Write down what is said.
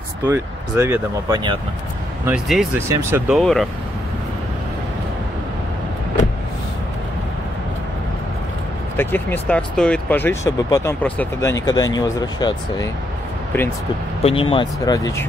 Стоит заведомо понятно. Но здесь за $70 в таких местах стоит пожить, чтобы потом просто тогда никогда не возвращаться и, в принципе, понимать, ради чего.